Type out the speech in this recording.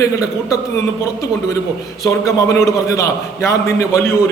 കൂട്ടത്തിൽ നിന്ന് പുറത്തു കൊണ്ടുവരുമ്പോൾ സ്വർഗം അവനോട് പറഞ്ഞതാ, ഞാൻ നിന്നെ വലിയൊരു